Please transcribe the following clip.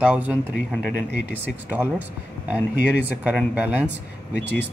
$1,386, and here is the current balance, which is